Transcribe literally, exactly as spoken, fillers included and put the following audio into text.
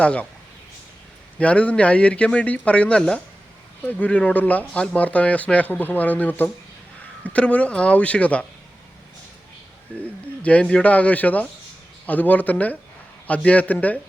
ആകാം. ഞാനിത് ന്യായീകരിക്കാൻ വേണ്ടി പറയുന്നതല്ല. ഗുരുവിനോടുള്ള ആത്മാർത്ഥമായ സ്നേഹവും ബഹുമാനവും നിമിത്തം ഇത്തരമൊരു ആവശ്യകത, ജയന്തിയുടെ ആവശ്യകത, അതുപോലെ തന്നെ അദ്ദേഹത്തിന്റെ.